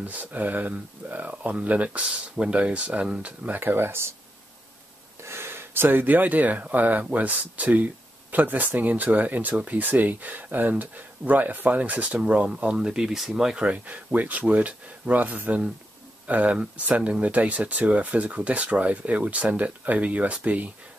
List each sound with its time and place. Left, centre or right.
0.0 s speech: right
3.5 s speech: right
5.2 s speech: right; by 13.6 s centre
13.6 s speech: right